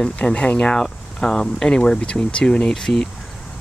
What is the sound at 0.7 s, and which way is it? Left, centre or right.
Speech, centre.